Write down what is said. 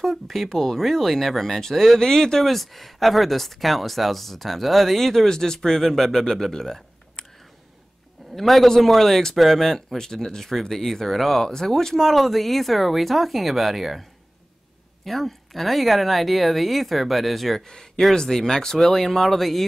What people really never mention. The ether was, I've heard this countless thousands of times. Oh, the ether was disproven, blah, blah, blah, blah, blah, blah. The Michelson-Morley experiment, which didn't disprove the ether at all. It's like, which model of the ether are we talking about here? Yeah, I know you got an idea of the ether, but is yours the Maxwellian model of the